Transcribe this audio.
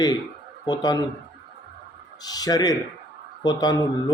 પોતાનું શરીર, પોતાનું.